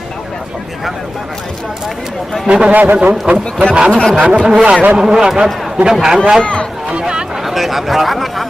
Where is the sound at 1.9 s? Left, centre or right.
Centre.